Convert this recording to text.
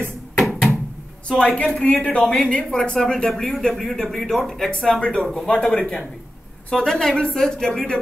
So I can create a domain name, for example, www.example.com, whatever it can be. So then I will search